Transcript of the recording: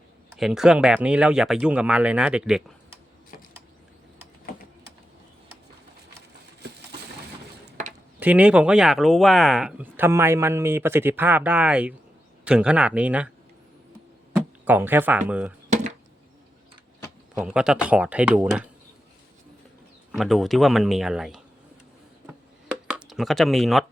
เห็นเครื่องแบบนี้แล้วอย่าไปยุ่งกับมันเลยนะเด็กๆ ทีนี้ผมก็อยากรู้ว่าทำไมมันมีประสิทธิภาพได้ถึงขนาดนี้นะ กล่องแค่ฝ่ามือ ผมก็จะถอดให้ดูนะ มาดูที่ว่ามันมีอะไร มันก็จะมีน็อต